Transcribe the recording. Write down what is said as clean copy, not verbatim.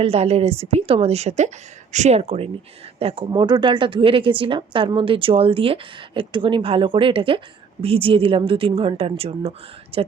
ডালের রেসিপি তোমাদের সাথে শেয়ার করে নিই। দেখো, মটর ডালটা ধুয়ে রেখেছিলাম, তার মধ্যে জল দিয়ে একটুখানি ভালো করে এটাকে ভিজিয়ে দিলাম 2-3 ঘন্টার জন্য, যাতে।